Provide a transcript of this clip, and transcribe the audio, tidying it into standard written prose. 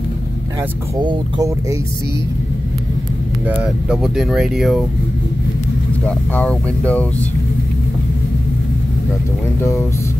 It has cold, cold AC. Got double DIN radio. It's got power windows. Got the windows.